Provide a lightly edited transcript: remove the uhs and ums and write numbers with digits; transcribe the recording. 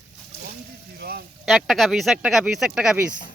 1 টাকা পিস, 1 টাকা পিস, 1 টাকা পিস।